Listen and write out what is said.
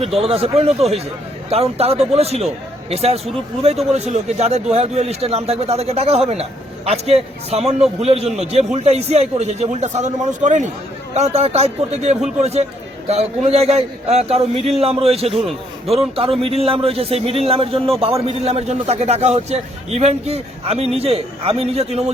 দলদাসে পরিণত হয়েছে। কারণ তারা তো বলেছিল, এসআইআর শুরুর পূর্বেই তো বলেছিল যে যাদের 2002 লিস্টে নাম থাকবে তাদেরকে ডাকা হবে না। আজকে সামান্য ভুলের জন্য, যে ভুলটা ইসিআই করেছে, যে ভুলটা সাধারণ মানুষ করেনি, কারণ তারা টাইপ করতে গিয়ে ভুল করেছে। কোনো জায়গায় কারো মিডিল নাম রয়েছে, ধরুন কারো মিডিল নাম রয়েছে, সেই মিডিল নামের জন্য, বাবার মিডিল নামের জন্য তাকে ডাকা হচ্ছে। ইভেন কি আমি নিজে তৃণমূল।